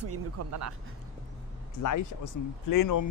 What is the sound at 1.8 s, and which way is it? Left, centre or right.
Speech, left.